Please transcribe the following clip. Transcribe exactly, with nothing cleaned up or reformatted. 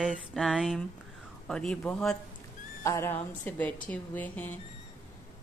इस टाइम और ये बहुत आराम से बैठे हुए हैं।